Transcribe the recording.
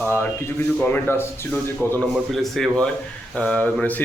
আর কিছু কিছু কমেন্ট আসছিল যে কত নম্বর পেলে সেভ হয়, মানে।